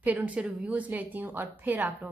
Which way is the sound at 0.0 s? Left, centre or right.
Centre.